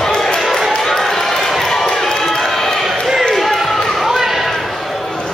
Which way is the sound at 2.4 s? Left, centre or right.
Centre.